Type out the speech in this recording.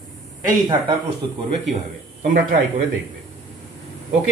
এই ইথারটা প্রস্তুত করবে কিভাবে, তোমরা ট্রাই করে দেখবে। ওকে।